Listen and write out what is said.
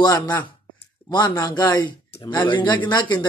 Wana mwana ngai nalingaki nakende.